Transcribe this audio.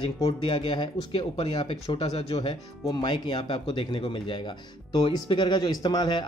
Port दिया गया है, उसके ऊपर यहाँ पे एक छोटा सा जो है वो माइक यहाँ पे आपको देखने को मिल जाएगा। तो इस स्पीकर का जो इस्तेमाल है।